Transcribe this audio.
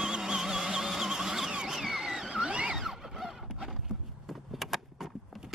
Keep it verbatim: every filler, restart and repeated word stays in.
(no speech)